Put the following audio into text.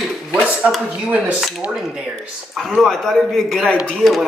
What's up with you and the snorting dares? I don't know, I thought it'd be a good idea when